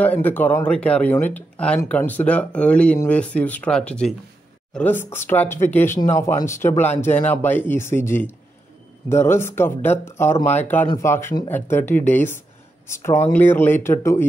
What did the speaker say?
In the coronary care unit and consider early invasive strategy. Risk stratification of unstable angina by ECG. The risk of death or myocardial infarction at 30 days strongly related to